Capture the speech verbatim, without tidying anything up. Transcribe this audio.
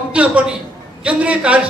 त्यो पनि केन्द्रीय कार्य।